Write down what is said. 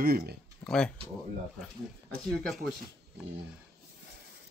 Vu, mais. Ouais. Oh, là, ah si, le capot aussi.